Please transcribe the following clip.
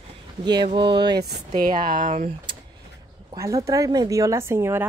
Llevo ¿cuál otra me dio la señora?